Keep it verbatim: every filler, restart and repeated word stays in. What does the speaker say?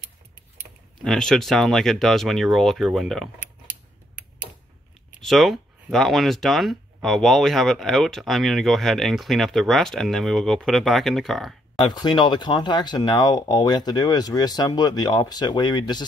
And it should sound like it does when you roll up your window. So that one is done. Uh, while we have it out, I'm gonna go ahead and clean up the rest, and then we will go put it back in the car. I've cleaned all the contacts, and now all we have to do is reassemble it the opposite way we disassembled.